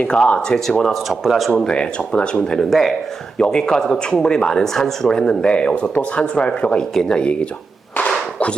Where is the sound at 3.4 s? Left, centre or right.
Centre.